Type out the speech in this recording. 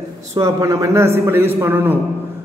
So அப்போ நம்ம என்ன சிம்பிளை யூஸ் பண்ணணும்?